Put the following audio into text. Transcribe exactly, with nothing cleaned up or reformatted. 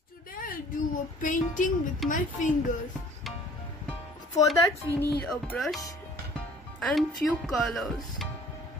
Today I'll do a painting with my fingers. For that we need a brush and few colors.